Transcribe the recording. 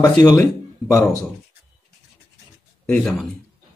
बाची होले 1200। এইটা মানে।